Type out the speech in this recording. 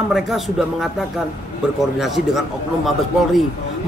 Mereka sudah mengatakan berkoordinasi dengan oknum Mabes Polri.